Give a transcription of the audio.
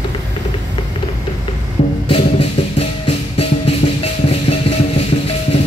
(no speech)